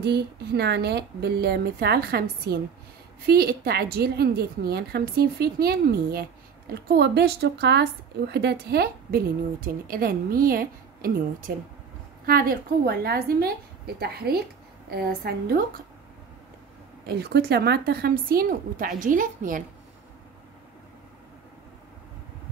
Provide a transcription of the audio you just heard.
عندي هنا بالمثال 50، في التعجيل عندي 2، 50 في 2 100. القوة بيش تقاس؟ وحدتها بالنيوتن، إذن 100 نيوتن. هذه القوة اللازمة لتحريك صندوق الكتلة مالته 50 وتعجيله 2.